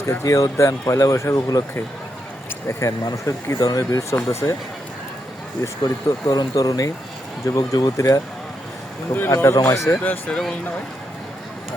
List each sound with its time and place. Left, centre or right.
0.0 s speech: left
2.6 s speech: left
4.1 s speech: left
5.6 s speech: left
9.6 s speech: left
10.0 s speech: left